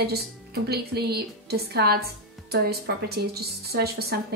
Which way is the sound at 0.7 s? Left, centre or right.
Right.